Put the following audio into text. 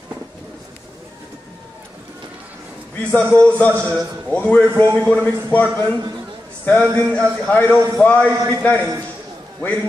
Visako Zache, all the way from Economics Department, standing at the height of 5 feet 9 inch, weighing